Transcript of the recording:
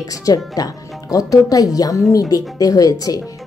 টেক্সচারটা কতটা ইয়াম্মি দেখতে হয়েছে।